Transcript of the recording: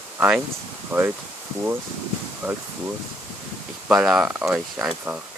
1, Holtfuß, Holtfuß. Ich baller euch einfach.